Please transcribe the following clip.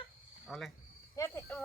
Awle.